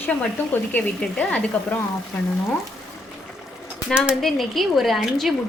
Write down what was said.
மட்டும் கொதிக்க விட்டுட்டு அதுக்கப்புறம் ஆஃப் பண்ணணும். நான் வந்து இன்றைக்கி ஒரு 5 முட்டை.